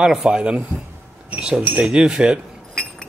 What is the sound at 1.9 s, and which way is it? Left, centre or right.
Speech, centre.